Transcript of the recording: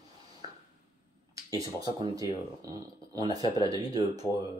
Et c'est pour ça qu'on a fait appel à David pour